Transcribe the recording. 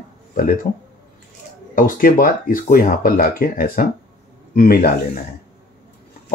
पहले तो, और उसके बाद इसको यहाँ पर लाके ऐसा मिला लेना है।